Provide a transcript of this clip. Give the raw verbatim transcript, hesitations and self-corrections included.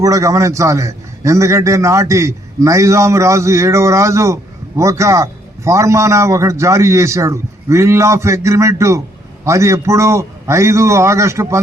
కూడా గమనించాలి. ఎందుకంటే నాటి నైజాం రాజు, ఏడవ రాజు ఒక ఫార్మానా ఒకటి జారీ చేశాడు, will of agreement. అది ఎప్పుడు? ఐదు ఆగస్టు.